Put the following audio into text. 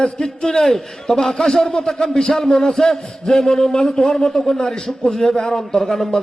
কিচ্ছু নাই, তবে আকাশর মতো এক্কান বিশাল মন আছে, যে মনর মাঝে তোঁয়ার মতো উগ্গা নারী সুখ খুঁজি ফাইবা আঁর অন্তরগানর মাঝে।